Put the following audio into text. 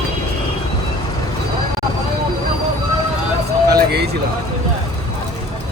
সকালে গিয়েছিলাম।